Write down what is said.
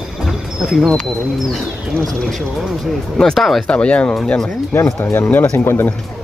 Está firmado por una selección, no sé. No, estaba, ya no está, ya no se encuentra en ese.